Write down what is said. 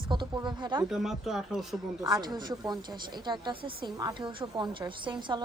কত পড়বে ভাইরা? এটা মাত্র 1850। 1850। এটা একটা আছে সেম 1850, সেম।